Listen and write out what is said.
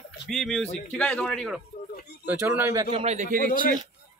B music, ঠিক আছে, তোমরা রেডি করো। তো চলুন আমি ব্যাক ক্যামেরায় দেখিয়ে দিচ্ছি।